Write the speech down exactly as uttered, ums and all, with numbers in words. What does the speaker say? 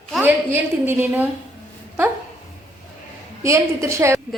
ಏನು ಏನು ತಿಂದಿ ನೀನು? ಹಾಂ, ಏನು ತಿಂತಿರ್ಷ?